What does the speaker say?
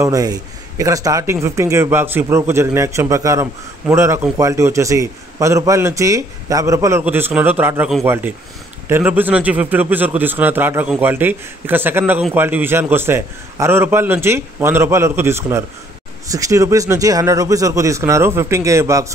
ఉన్నాయి. ఇక్కడ starting 15 KG box ఇప్పటివరకు జరిగిన యాక్షన్ ప్రకారం మూడో రకం క్వాలిటీ వచ్చేసి 10 రూపాయల నుంచి 50 రూపాయల వరకు తీసుకున్నారు థర్డ్ రకం క్వాలిటీ. 10 రూపీస్ నుంచి 50 రూపీస్ వరకు తీసుకున్నారు థర్డ్ రకం క్వాలిటీ. ఇక సెకండ్ రకం క్వాలిటీ విషయానికి వస్తే 60 రూపాయల నుంచి 100 రూపాయల వరకు తీసుకున్నారు. 60 రూపీస్ నుంచి 100 రూపీస్ వరకు తీసుకున్నారు 15 KG box.